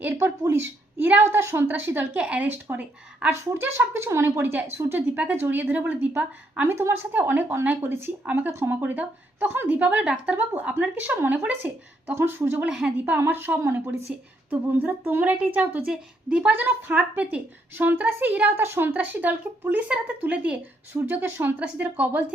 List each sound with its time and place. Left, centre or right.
0.2 s a woman's voice: right
3.3 s a woman's voice: right
12.1 s a woman's voice: right
12.6 s a woman's voice: centre
13.1 s a woman's voice: right
14.1 s a woman's voice: centre
16.5 s a woman's voice: right
17.7 s a woman's voice: right
20.9 s a woman's voice: right